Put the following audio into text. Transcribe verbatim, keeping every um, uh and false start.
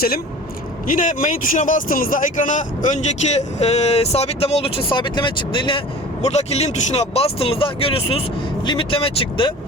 Geçelim. Yine main tuşuna bastığımızda ekrana önceki e, sabitleme olduğu için sabitleme çıktı. Yine buradaki lim tuşuna bastığımızda görüyorsunuz, limitleme çıktı.